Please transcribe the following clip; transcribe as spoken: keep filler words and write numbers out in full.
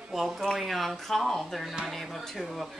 While going on call, they're not able to.